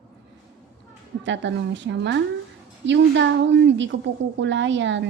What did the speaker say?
Nagtatanong siya, "Ma, yung dahon hindi ko po kukulayan."